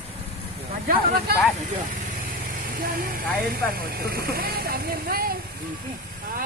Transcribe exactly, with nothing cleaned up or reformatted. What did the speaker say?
Aja, kain pan. Kain pan. Eh, angin nih.